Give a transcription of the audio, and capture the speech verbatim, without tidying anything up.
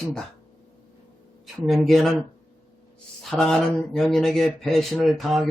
청년기에는 사랑하는 연인에게 배신을 당하기.